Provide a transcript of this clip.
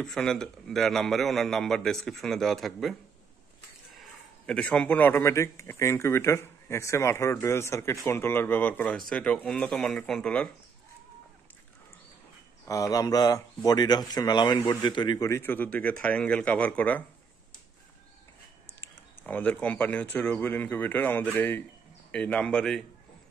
ডেসক্রিপশনে দেওয়া নাম্বারে, ওনার নাম্বার ডেসক্রিপশনে দেওয়া থাকবে। এটা সম্পূর্ণ অটোমেটিক একটা incubator. XM18 dual circuit controller ব্যবহার করা হয়েছে। এটা উন্নত মানের কন্ট্রোলার। আর আমরা বডিটা হচ্ছে মেলামাইন বোর্ড দিয়ে তৈরি করি, চতুর্দিকে থাই অ্যাঙ্গেল কাভার করা। আমাদের কোম্পানি হচ্ছে রবিউল ইনকিউবেটর। আমাদের এই নাম্বারেই।